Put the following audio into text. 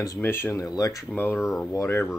Transmission, the electric motor, or whatever.